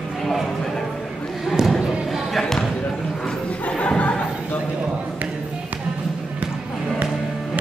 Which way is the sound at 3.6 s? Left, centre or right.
Left.